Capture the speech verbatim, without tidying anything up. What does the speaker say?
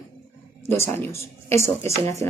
Dos años. Eso es el nacionalismo.